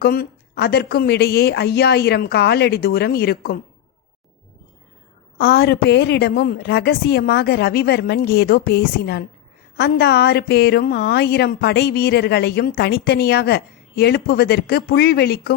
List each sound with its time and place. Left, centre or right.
0.0 s a woman's voice: left
5.4 s a woman's voice: left